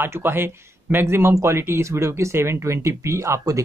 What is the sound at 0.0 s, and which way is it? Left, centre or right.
Speech, right.